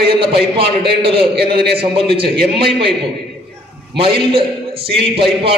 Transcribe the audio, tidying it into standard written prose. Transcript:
പറയുന്ന പൈപ്പാണ് ഇടേണ്ടത് എന്നതിനെ സംബന്ധിച്ച് MI pipe, mild seal പൈപ്പാണ്.